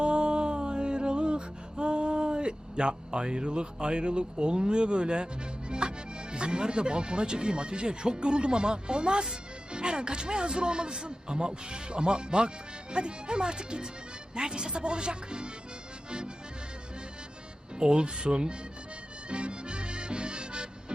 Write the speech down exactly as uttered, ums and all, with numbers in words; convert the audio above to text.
Ayrılık ay. Ya ayrılık ayrılık olmuyor böyle. İzin ver de balkona çıkayım Hatice. Çok yoruldum ama. Olmaz. Her an kaçmaya hazır olmalısın. Ama uf, ama bak. Hadi hem artık git. Neredeyse sabah olacak. Olsun.